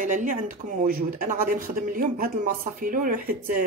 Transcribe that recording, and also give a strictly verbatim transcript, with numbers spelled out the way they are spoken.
اللي عندكم موجود. أنا غادي نخدم اليوم بهذا المصافيلو حيت.